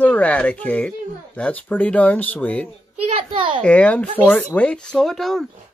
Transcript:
Raticate. That's pretty darn sweet. He got the... And for... Wait, slow it down.